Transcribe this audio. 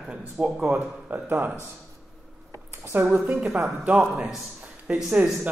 Happens, what God does. So we'll think about the darkness. It says